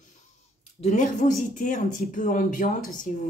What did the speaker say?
nervosité un petit peu ambiante, si vous